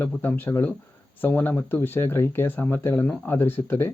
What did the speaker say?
ಮೂಲಭೂತ ಅಂಶಗಳು, ಸಂವಹನ ಮತ್ತು ವಿಷಯ ಗ್ರಹಿಕೆಯ ಸಾಮರ್ಥ್ಯಗಳನ್ನು ಆಧರಿಸುತ್ತದೆ.